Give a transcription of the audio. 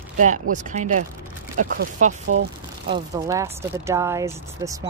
That was kind of a kerfuffle of the last of the dies. It's this one.